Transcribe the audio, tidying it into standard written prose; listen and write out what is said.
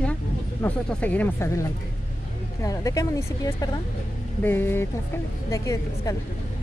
Nosotros seguiremos adelante. Claro. ¿De qué municipio es, perdón? De Tlaxcala. De aquí de Tlaxcala.